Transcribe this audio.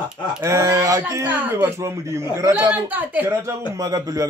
A ke lwe batho ba Modimo. Ke rata bomma ka pelo ya.